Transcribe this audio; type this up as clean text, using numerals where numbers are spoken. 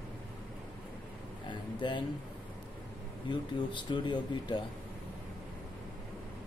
And then YouTube Studio Beta.